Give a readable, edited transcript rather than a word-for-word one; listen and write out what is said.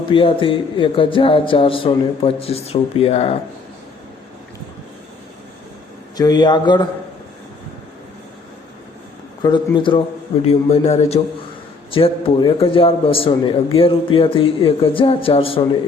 રૂપિયાથી 1425 રૂપિયા. જોઈએ આગળ ખેડૂત મિત્રો, વિડીયો બન્યા રહેજો. જેતપુર 1211 રૂપિયાથી 1400.